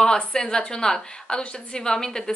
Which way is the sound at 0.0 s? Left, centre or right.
Centre.